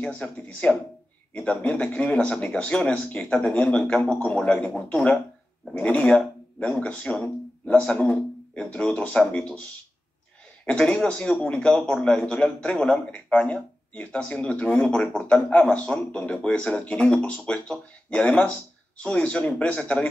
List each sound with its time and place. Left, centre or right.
0.0 s a man's voice: left
5.7 s a man's voice: left
10.6 s a man's voice: centre